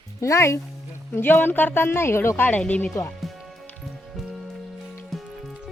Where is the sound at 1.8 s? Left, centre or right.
Left.